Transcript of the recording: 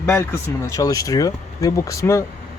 Bel kısmını çalıştırıyor ve bu kısmı.